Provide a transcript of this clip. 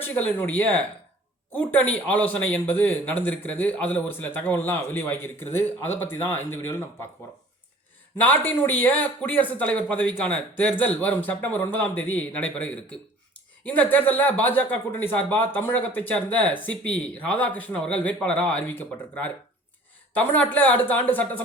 கட்சிகளினுடைய கூட்டணி ஆலோசனை என்பது நடந்திருக்கிறது. அதில் ஒரு சில தகவல்லாம் வெளியாகி இருக்கிறது. அதை பற்றி தான் இந்த வீடியோவில் நம்ம பார்க்க போகிறோம். நாட்டினுடைய குடியரசுத் தலைவர் பதவிக்கான தேர்தல் வரும் செப்டம்பர் 9ஆம் தேதி நடைபெற இருக்கு. இந்த தேர்தலில் பாஜக கூட்டணி சார்பாக தமிழகத்தைச் சேர்ந்த சிபி ராதாகிருஷ்ணன் அவர்கள் வேட்பாளராக அறிவிக்கப்பட்டிருக்கிறார். தமிழ்நாட்டில் அடுத்த ஆண்டு சட்டசபை